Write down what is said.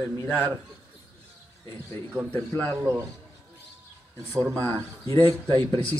Mirar y contemplarlo en forma directa y precisa.